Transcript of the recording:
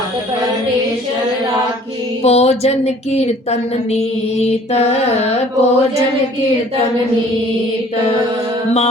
परमेश्वर राखी। भोजन कीर्तन नीत, भोजन कीर्तन नीत।